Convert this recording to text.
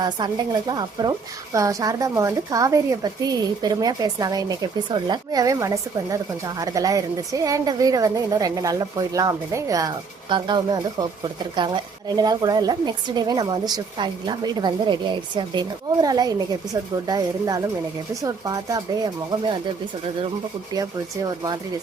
சண்டைங்களுக்குலாம் அப்புறம் சாரதாம்மா வந்து காவேரியை பற்றி பெருமையாக பேசினாங்க இன்னைக்கு எபிசோடில். உண்மையாகவே மனசுக்கு வந்து அது கொஞ்சம் ஆறுதலாக இருந்துச்சு. அண்ட் வீடு வந்து இன்னும் 2 நாளில் போயிடலாம் அப்படின்னு கங்காவுமே வந்து ஹோப் கொடுத்துருக்காங்க. 2 நாள் கூட இல்லை, நெக்ஸ்ட் டேவே நம்ம வந்து ஷிஃப்ட் ஆகிக்கலாம், வீடு வந்து ரெடி ஆயிடுச்சு அப்படின்னு. ஓவராலாக இன்னைக்கு எபிசோட் குட்டாக இருந்தாலும் எனக்கு எபிசோட் பார்த்தா அப்படியே என் முகமே வந்து எப்படி சொல்கிறது, ரொம்ப குட்டியாக போச்சு, ஒரு மாதிரி.